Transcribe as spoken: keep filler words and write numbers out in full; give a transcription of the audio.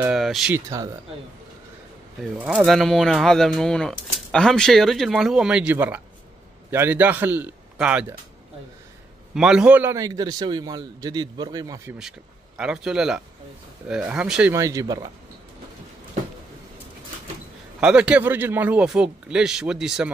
Sheet هذا. أيوه. أيوه، هذا نمونه، هذا نمونه. اهم شيء رجل مال هو ما يجي برا، يعني داخل قاعدة. أيوه. مال هول أنا يقدر يسوي مال جديد برغي، ما في مشكلة، عرفت ولا لا؟ أيوة. اهم شيء ما يجي برا. هذا كيف رجل مال هو فوق، ليش ودي سما؟